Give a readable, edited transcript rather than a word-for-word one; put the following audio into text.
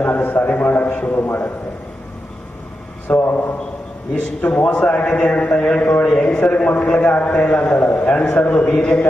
ಅದು ಸರಿ ಮಾಡೋಕ್ಕೆ ಶುರು ಮಾಡುತ್ತೆ. ಸೊ ಇಷ್ಟು ಮೋಸ ಆಗಿದೆ ಅಂತ ಹೇಳ್ಕೊಳ್ಳಿ, ಹೆಂಗಸರಿಗೆ ಮಕ್ಕಳಿಗೆ ಆಗ್ತಾ ಇಲ್ಲ ಅಂತಲ್ಲ, ಗಂಡಸರಿಗೂ ವೀರ್ಯ.